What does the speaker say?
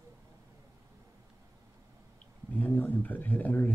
Manual input. Hit enter to